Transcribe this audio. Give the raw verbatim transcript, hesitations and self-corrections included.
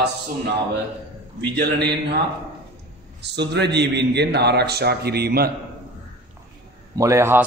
සුසුම්නාව විජලනයෙන් හා ක්ෂුද්‍ර ජීවීන්ගෙන් ආරක්ෂා කිරීම. මොළය හා.